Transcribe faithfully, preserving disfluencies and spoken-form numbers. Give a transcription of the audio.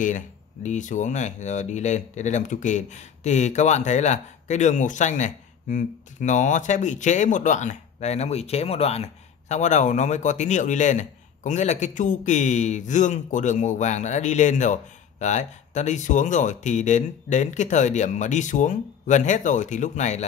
Này, đi xuống này rồi đi lên. Thì đây là một chu kỳ. Thì các bạn thấy là cái đường màu xanh này nó sẽ bị trễ một đoạn này, đây nó bị trễ một đoạn này, xong bắt đầu nó mới có tín hiệu đi lên này, có nghĩa là cái chu kỳ dương của đường màu vàng đã đi lên rồi. Đấy, ta đi xuống rồi thì đến đến cái thời điểm mà đi xuống gần hết rồi thì lúc này là.